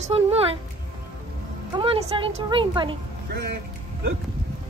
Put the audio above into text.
There's one more. Come on, it's starting to rain, Bunny. Shrek, look.